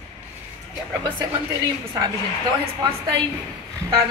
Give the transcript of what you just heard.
Que é pra você manter limpo, sabe, gente? Então a resposta tá aí, tá?